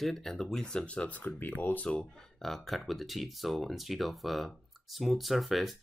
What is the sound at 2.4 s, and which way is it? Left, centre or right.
Speech, centre.